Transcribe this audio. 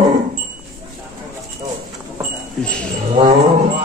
Ih.